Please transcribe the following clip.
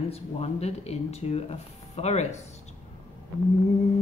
Wandered into a forest.